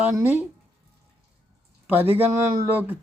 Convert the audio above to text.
పరిగణనలోకి.